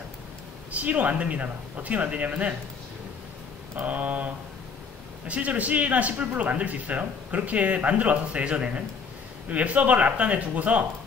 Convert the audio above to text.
C로 만듭니다. 막. 어떻게 만드냐면은 실제로 C나 C++로 만들 수 있어요. 그렇게 만들어 왔었어요, 예전에는. 그리고 웹서버를 앞단에 두고서.